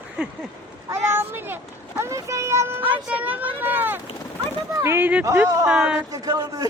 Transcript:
Ayağımı. Ama sen yanıma gelemem. Ay baba. Mevlüt lütfen. Ahmet yakaladı.